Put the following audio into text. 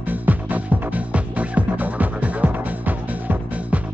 (no speech)